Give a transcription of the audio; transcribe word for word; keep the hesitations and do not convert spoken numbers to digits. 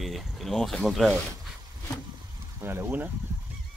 Que nos vamos a encontrar ahora. Una laguna.